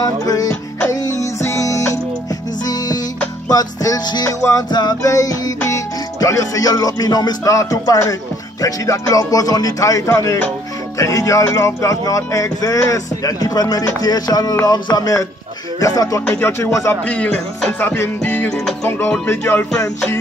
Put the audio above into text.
Crazy, but still she wants a baby. Girl, you say you love me, now me start to panic. Tell she that love was on the Titanic. Tell the girl love does not exist. Then deep in meditation, love's a myth. Yes, I thought me girl, she was appealing. Since I've been dealing, found out me girlfriend, she